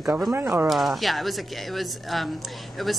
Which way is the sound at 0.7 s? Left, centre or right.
Centre.